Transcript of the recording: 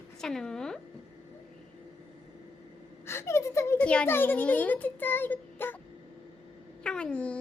셔누. 이거 진짜, 이거 진짜, 이거 진짜, 이거. 향원이.